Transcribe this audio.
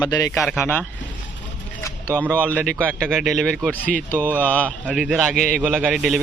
আমাদের এই কারখানা। তো আমরা অলরেডি কয়েকটা গাড়ি ডেলিভারি করছি। তো ঈদের আগে এগুলো গাড়ি ডেলিভারি।